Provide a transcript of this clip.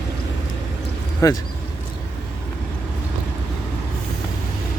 Hadi.